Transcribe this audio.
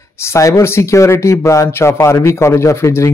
Cyber Security Branch of RV College of Engineering.